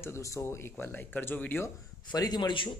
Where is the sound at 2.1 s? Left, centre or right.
Left.